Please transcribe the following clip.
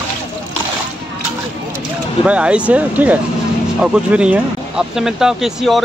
ये भाई आइस है, ठीक है, और कुछ भी नहीं है। आपसे मिलता हूँ किसी और।